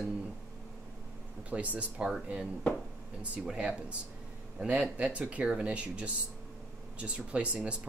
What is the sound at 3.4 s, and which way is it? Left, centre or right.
Speech, centre.